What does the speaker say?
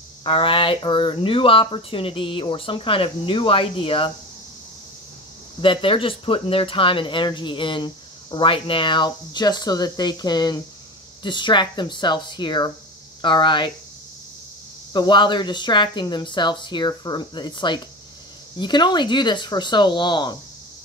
All right, or new opportunity or some kind of new idea that they're just putting their time and energy in right now just so that they can distract themselves here, all right? But while they're distracting themselves here, it's like you can only do this for so long.